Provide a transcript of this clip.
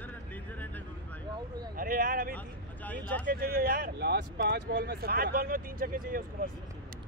अरे यार अभी तीन छक्के चाहिए यार। लास्ट 5 बॉल में 17। 5 बॉल में 3 छक्के चाहिए उसको बस।